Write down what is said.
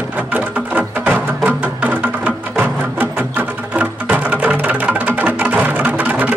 (no speech)